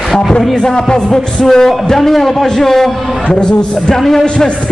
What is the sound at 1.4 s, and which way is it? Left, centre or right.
A man's voice, centre.